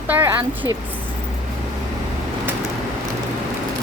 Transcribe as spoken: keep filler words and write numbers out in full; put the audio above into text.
Water and chips.